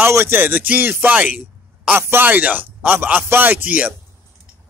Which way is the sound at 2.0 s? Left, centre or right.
Right.